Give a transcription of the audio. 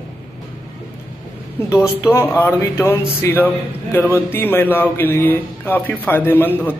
दोस्तों, आर्बिटोन सिरप गर्भवती महिलाओं के लिए काफ़ी फायदेमंद होता।